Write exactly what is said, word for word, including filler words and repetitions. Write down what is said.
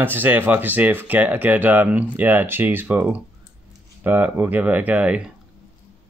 To see if I could see if get a good um yeah cheese ball, but we'll give it a go.